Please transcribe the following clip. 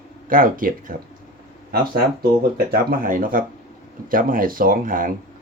97 ครับ เอาสามตัวเพิ่นกระจับมาให้เนาะครับจับมาให้สองหาง